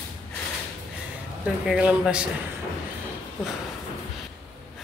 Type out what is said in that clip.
ঢুকে গেলাম বাসায়।